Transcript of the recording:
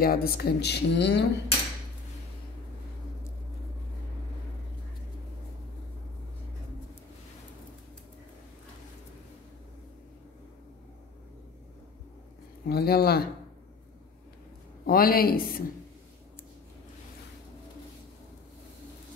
Os cantinhos. Olha lá. Olha isso.